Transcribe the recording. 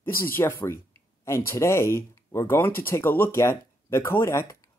This is Jeffrey, and today we're going to take a look at the Kodak